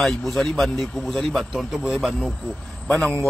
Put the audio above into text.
Bozali bandeko, bozali batonton, bozali banoko, bana.